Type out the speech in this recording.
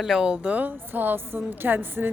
Oldu. Sağ olsun kendisinin.